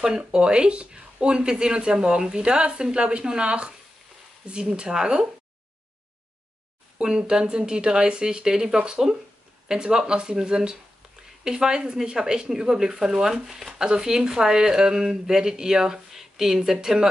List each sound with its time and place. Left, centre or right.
0.0 s speech: centre
7.0 s speech: centre